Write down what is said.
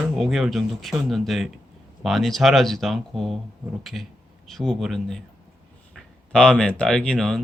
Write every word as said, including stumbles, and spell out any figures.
오 개월 정도 키웠는데 많이 자라지도 않고 이렇게 죽어버렸네요. 다음에 딸기는.